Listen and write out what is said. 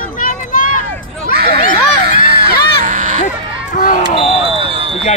You got.